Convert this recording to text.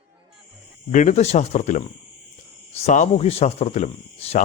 ഗണിതശാസ്ത്രത്തിലും സാമൂഹ്യശാസ്ത്രത്തിലും.